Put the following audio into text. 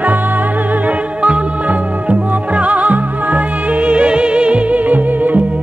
ដែលអូនបាំងឈ្មោះប្រថ្លៃ។